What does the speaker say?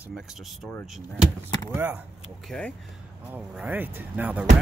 Some extra storage in there as well. Okay. All right. Now the